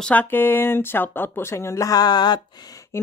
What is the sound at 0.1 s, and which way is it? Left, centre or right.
Speech, left.